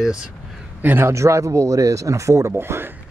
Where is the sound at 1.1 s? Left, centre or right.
Right.